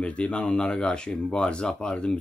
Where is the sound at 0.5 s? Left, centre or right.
Centre.